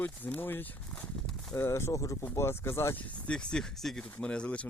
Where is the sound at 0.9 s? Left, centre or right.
Centre.